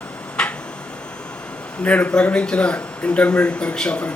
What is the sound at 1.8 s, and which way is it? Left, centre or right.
Speech, left.